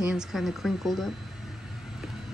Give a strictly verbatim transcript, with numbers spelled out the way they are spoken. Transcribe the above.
Hands kind of crinkled up.